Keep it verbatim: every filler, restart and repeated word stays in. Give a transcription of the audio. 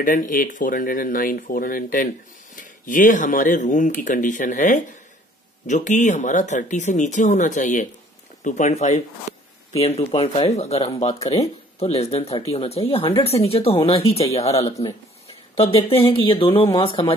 eight, four hundred nine, four hundred ten, ये हमारे room की कंडीशन है जो कि हमारा थर्टी से नीचे होना चाहिए। Two point five P M two point five अगर हम बात करें तो less than thirty होना चाहिए, हंड्रेड से नीचे तो होना ही चाहिए हर हालत में। तो अब देखते हैं कि ये दोनों मास्क हमारी।